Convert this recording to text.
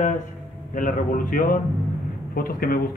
De la revolución, fotos que me gustaron.